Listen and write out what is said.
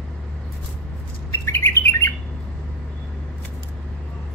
(no speech)